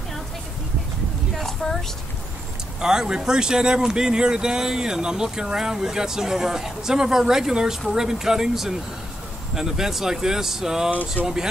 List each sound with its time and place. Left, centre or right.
1.4 s a sound: centre
2.8 s speech: centre
11.2 s speech: left